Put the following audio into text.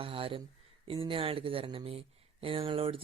ആഹാരം ഇന്ന് ഞങ്ങൾക്ക് തരണമേ. ഞങ്ങളോട്.